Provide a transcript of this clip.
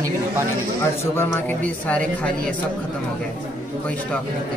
और super market भी सारे खाली है, सब खत्म हो गया है, कोई स्टॉक नहीं।